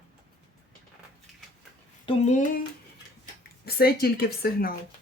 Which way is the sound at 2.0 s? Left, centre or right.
Left.